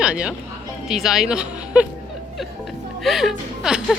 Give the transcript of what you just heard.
아니야? 디자이너.